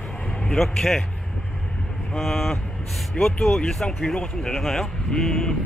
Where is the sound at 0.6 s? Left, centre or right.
Centre.